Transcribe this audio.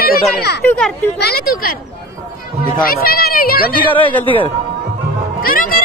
तू कर, तू पहले तू कर। दिखाना। जल्दी कर, जल्दी कर। करो।